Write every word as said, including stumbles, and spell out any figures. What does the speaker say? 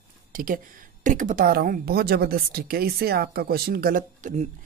ठीक है, ट्रिक बता रहा हूँ, बहुत ज़बरदस्त ट्रिक है, इससे आपका क्वेश्चन गलत।